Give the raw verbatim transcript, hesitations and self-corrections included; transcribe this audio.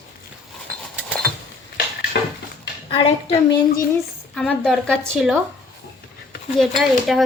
আর একটা মেন জিনিস আমার দরকার ছিল, যেটা এটা।